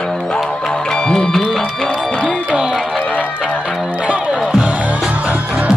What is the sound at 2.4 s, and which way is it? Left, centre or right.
Music, centre.